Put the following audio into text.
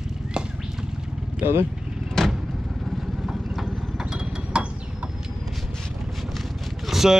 That'll do. So